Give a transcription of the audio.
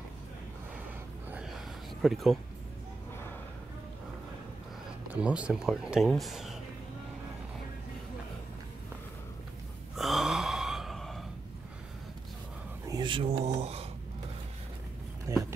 It's pretty cool. The most important things. Oh, usual. They have.